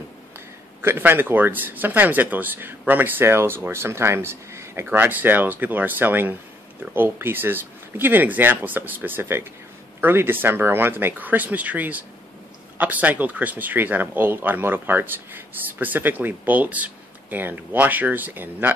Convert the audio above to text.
Couldn't find the cords. Sometimes at those rummage sales or sometimes at garage sales, people are selling their old pieces. Let me give you an example of something specific. Early December, I wanted to make Christmas trees, upcycled Christmas trees out of old automotive parts, specifically bolts and washers and nuts.